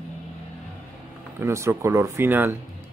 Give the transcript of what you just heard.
Que nuestro color final.